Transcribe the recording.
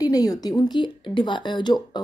नहीं होती, उनकी जो।